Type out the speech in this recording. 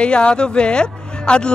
Out of it. I'd